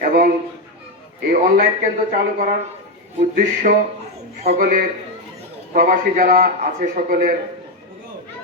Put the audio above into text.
এবং এই অনলাইন কেন্দ্র চালু করার উদ্দেশ্য সকলের প্রবাসী যারা আছে সকলের।